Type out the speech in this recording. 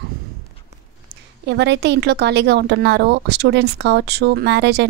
ఎవరైతే ఇంట్లో ఖాళీగా ఉంటున్నారో, స్టూడెంట్స్ కావచ్చు, మ్యారేజ్ అయిన.